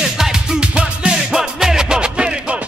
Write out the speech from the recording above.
Life too political, political, political.